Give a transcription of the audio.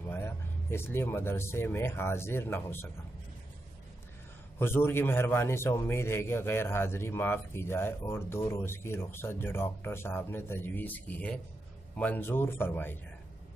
फरमाया, इसलिए मदरसे में हाजिर न हो सका। हुजूर की मेहरबानी से उम्मीद है कि गैर हाज़िरी माफ़ की जाए और 2 रोज़ की रुखसत जो डॉक्टर साहब ने तजवीज़ की है मंज़ूर फरमाई जाए।